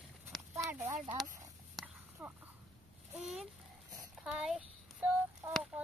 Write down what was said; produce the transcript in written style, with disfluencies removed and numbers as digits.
بعد این پنج تا.